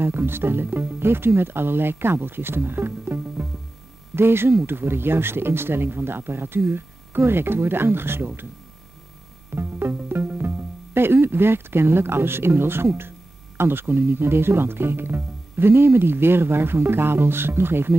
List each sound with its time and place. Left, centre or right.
0.0 s speech: right
9.6 s speech: right